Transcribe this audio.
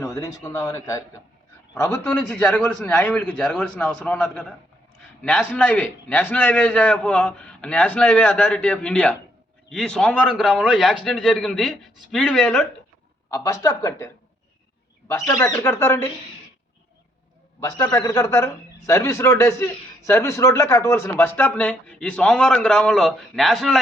వదిలించుకుందామనే కార్యక్రమం. ప్రభుత్వం నుంచి జరగవలసిన న్యాయం వీళ్ళకి జరగవలసిన అవసరం ఉన్నది కదా. National Highway Authority of India ఈ సోమవారం గ్రామంలో యాక్సిడెంట్ జరిగింది. స్పీడ్ వేలో ఆ బస్ స్టాప్ కట్టారు. బస్ స్టాప్ ఎక్కడ కడతారండి? బస్ స్టాప్ ఎక్కడ కడతారు? సర్వీస్ రోడ్ వేసి సర్వీస్ రోడ్లో కట్టవలసిన బస్ స్టాప్ని ఈ సోమవారం గ్రామంలో నేషనల్